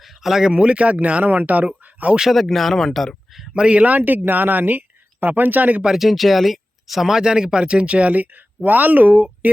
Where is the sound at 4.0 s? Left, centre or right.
Right.